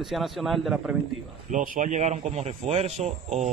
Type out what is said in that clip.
Policía Nacional de la Preventiva. ¿Los SWAT llegaron como refuerzo o...?